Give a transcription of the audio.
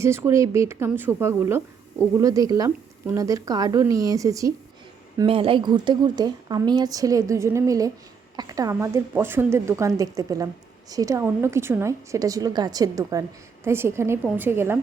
বিশেষ করে এই বেড কাম সোফাগুলো, ওগুলো দেখলাম, ওনাদের কার্ডও নিয়ে এসেছি। মেলায় ঘুরতে ঘুরতে আমি আর ছেলে দুজনে মিলে একটা আমাদের পছন্দের দোকান দেখতে পেলাম। সেটা অন্য কিছু নয়, সেটা ছিল গাছের দোকান। তাই সেখানেই পৌঁছে গেলাম।